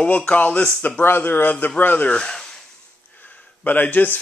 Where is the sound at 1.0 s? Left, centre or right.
Left.